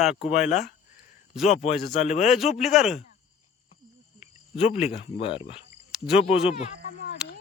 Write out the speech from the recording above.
अक्कूबाईला झोपवायचं चाललंय. बरं, झोपली का रे? झोपली का? बर बर, झोपो झोपो.